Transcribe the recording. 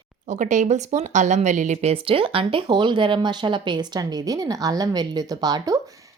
1 table spoon అల్లం వెల్లుల్లి paste, అంటే హోల్ గరం మసాలా పేస్ట్ అండి ఇది. నేను అల్లం వెల్లుల్లితో పాటు